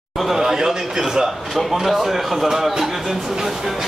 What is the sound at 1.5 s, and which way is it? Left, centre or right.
A man's voice, centre.